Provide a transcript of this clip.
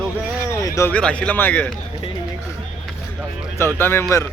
दोघे दोघे राशीला माग, चौथा मेंबर.